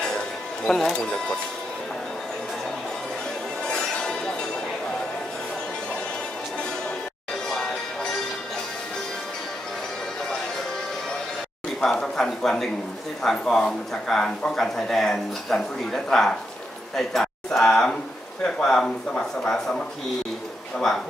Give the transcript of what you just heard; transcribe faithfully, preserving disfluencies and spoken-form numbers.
คนไหน คุณจะกด มีความสำคัญอีกวันหนึ่งที่ทางกองบัญชาการป้องกันชายแดนจันทบุรีและตราดได้จัดสามเพื่อความสมัครสมานสามัคคีระหว่าง